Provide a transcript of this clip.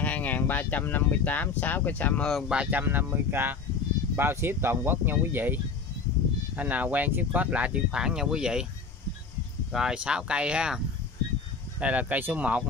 2358, 6 cái sam hương 350k, bao ship toàn quốc nha quý vị. Anh nào quen ship code lại chuyển khoản nha quý vị. Rồi 6 cây ha. Đây là cây số 1.